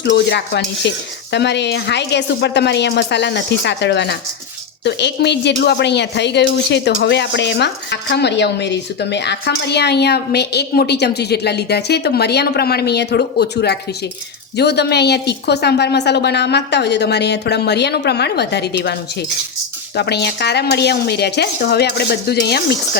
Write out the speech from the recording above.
Slow જ રાખવાની છે. તમારે હાઈ ગેસ ઉપર તમારે અહીંયા મસાલા નથી સાતળવાના. તો 1 મિનિટ જેટલું આપણે અહીંયા થઈ ગયું છે. તો હવે આપણે એમાં આખા મરિયા ઉમેરીશું. તો મેં આખા મરિયા અહીંયા મેં એક મોટી ચમચી જેટલા લીધા છે. તો મરિયાનું પ્રમાણ મેં અહીંયા થોડું ઓછું રાખ્યું છે. જો તમે અહીંયા તીખો સાંભાર મસાલો બનાવવા માંગતા હોય તો તમારે અહીંયા થોડા મરિયાનું પ્રમાણ વધારી દેવાનું છે. તો આપણે અહીંયા કાળા મરિયા ઉમેર્યા છે. તો હવે આપણે બધું જ અહીંયા મિક્સ.